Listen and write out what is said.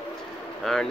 And